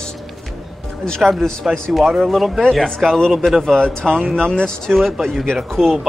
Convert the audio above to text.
I described it as spicy water a little bit. Yeah. It's got a little bit of a tongue numbness to it, but you get a cool